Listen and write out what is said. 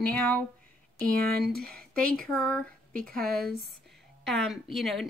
Now and thank her because, you know,